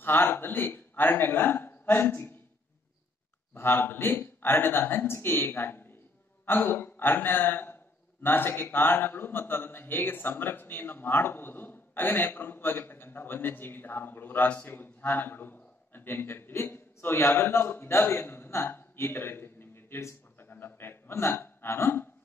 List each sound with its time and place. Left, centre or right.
0.0 s a man's voice: left
3.5 s a man's voice: left